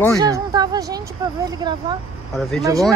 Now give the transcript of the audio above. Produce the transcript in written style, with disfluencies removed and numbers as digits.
Já juntava gente pra ver ele gravar. Para ver de longe.